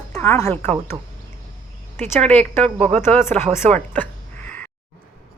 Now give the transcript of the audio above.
ताण हलका होतो. तिच्याकडे एकटक बघतच राहावंसं वाटतं.